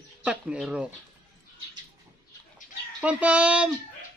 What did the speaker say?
Pat nga iro. Pom pom.